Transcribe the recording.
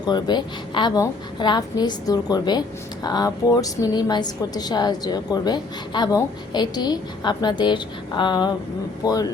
করবে এবং রাফনেস দূর করবে, পোর্স মিনিমাইজ করতে সাহায্য করবে এবং এটি আপনাদের।